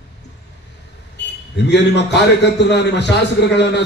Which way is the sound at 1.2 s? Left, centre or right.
Left.